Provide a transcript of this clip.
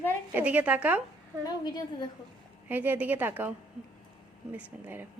এদিকে তাকাও। না, ভিডিওতে দেখো। এই যে এদিকে তাকাও। বিসমিল্লাহির।